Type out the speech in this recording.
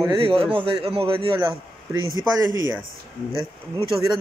Como le digo, hemos venido a las principales vías. Muchos dirán